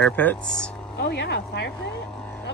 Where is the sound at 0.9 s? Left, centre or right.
Left.